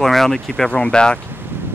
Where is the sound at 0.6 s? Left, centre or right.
Left.